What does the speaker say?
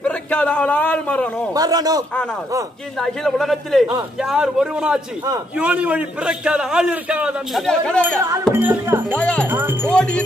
பிறக்காத ஆளால் மரணம் மரணம். ஆனால் இந்த அகில உலகத்திலே யார் ஒருவனாச்சு யோனி வழி பிறக்காத ஆள் இருக்காத தம்பி. கோடி.